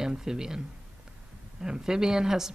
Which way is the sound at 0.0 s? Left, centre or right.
Centre.